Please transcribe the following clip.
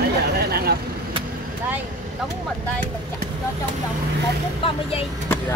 Nãy giờ thấy anh ăn không? Đây, đúng mình đây, mình chặt cho trong vòng 1 phút 30 giây.